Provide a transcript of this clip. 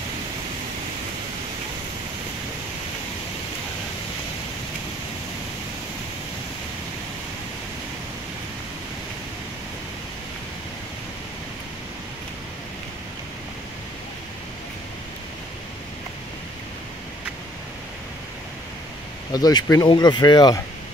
Also ich bin ungefähr